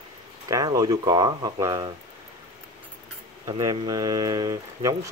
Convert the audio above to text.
Cá lôi vô cỏ hoặc là anh em nhóng.